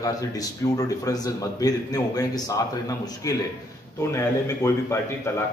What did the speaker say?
से डिस्प्यूट और डिफरेंसेस, मतभेद इतने हो गए हैं कि साथ रहना मुश्किल है, तो न्यायालय में कोई भी पार्टी तलाक।